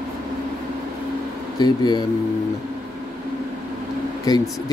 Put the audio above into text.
DBM Gains.